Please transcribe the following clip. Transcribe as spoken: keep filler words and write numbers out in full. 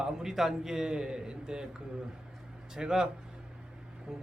마무리 단계인데 그 제가.